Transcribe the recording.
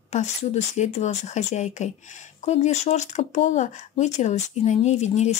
Повсюду следовала за хозяйкой. Кое-где шерстка пола вытерлась, и на ней виднелись.